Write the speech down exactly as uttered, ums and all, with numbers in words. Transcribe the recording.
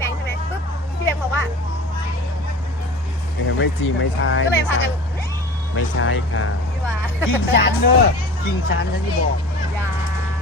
บงค์ใช่ไหมปุ๊บพี่แบงค์บอกว่า เออไม่จริงไม่ใช่ ก็เลยพากัน ไม่ใช่ค่ะ พี่ว่า คิงชันเนอะคิงชันฉันจะบอก อย่า